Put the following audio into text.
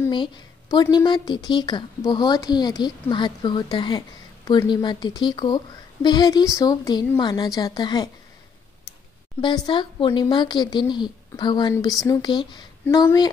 में पूर्णिमा तिथि का बहुत ही अधिक महत्व होता है। पूर्णिमा तिथि को बेहद ही शुभ दिन माना जाता है। वैशाख पूर्णिमा के दिन ही भगवान विष्णु के नौवें।